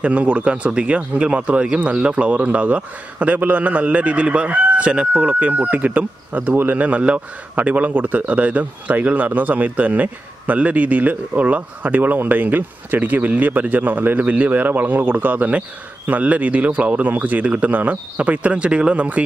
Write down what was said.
എന്നും കൊടുക്കാൻ ശ്രദ്ധിക്കുക. എങ്കിൽ മാത്രമായിരിക്കും നല്ല ഫ്ലവർ ഉണ്ടാകുക. അതേപോലെ തന്നെ നല്ല രീതിയിൽ ഇവ ചെനപ്പുകളൊക്കെയും പൊട്ടിക്കിട്ടും. അതുപോലെ തന്നെ നല്ല അടിവളം കൊടുത്ത്, അതായത് തൈകൾ നടുന്ന സമയത്ത് തന്നെ നല്ല രീതിയിൽ ഉള്ള അടിവളം ഉണ്ടെങ്കിൽ ചെടിക്ക് വലിയ പരിചരണം അല്ലെങ്കിൽ വലിയ വേറെ വളങ്ങൾ കൊടുക്കാതെ തന്നെ നല്ല രീതിയിൽ ഫ്ലവർ നമുക്ക് ചെയ്ത് കിട്ടുന്നതാണ്. അപ്പോൾ ഇത്തരം ചെടികൾ നമുക്ക്